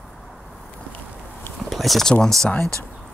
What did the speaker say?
Place it to one side.